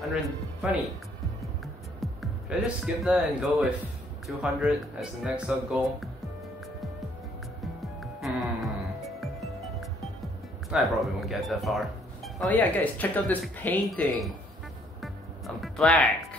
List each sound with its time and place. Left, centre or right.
0.0 s speech: centre
2.0 s music: centre
2.6 s speech: centre
7.8 s music: centre
12.4 s speech: centre
15.0 s music: centre